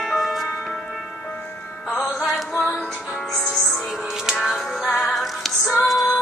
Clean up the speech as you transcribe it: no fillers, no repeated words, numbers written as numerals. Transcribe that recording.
All I want is to sing it out loud. So.